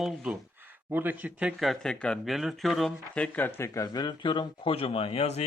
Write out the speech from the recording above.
Oldu. Buradaki tekrar tekrar belirtiyorum. Tekrar tekrar belirtiyorum. Kocaman yazayım.